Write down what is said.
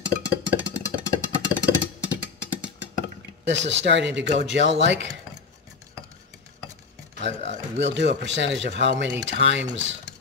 This is starting to go gel-like. We'll do a percentage of how many times.